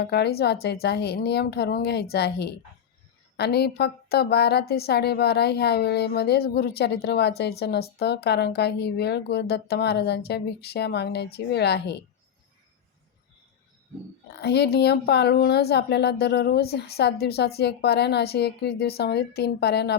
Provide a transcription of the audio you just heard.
सकाळीच वाचायचं आहे, नियम ठरवून घ्यायचा आहे. आणि फक्त 12 ते 12:30 ह्या वेळेमध्येच गुरुचरित्र वाचायचं नसतं, कारण का ही वेळ गुरुदत्त महाराजांच्या भिक्षा मागण्याची वेळ आहे. हे नियम पाळूनच आपल्याला दररोज 7 दिवसाचं एक पारायण, असे 21 दिवसामध्ये 3 पारायण.